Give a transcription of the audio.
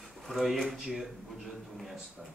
W projekcie budżetu miasta.